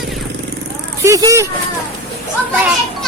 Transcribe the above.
Sisi.